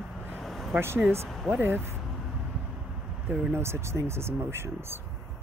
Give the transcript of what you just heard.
The question is, what if there were no such things as emotions?